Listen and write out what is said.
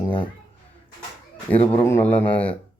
இருபுறமும் நல்லா.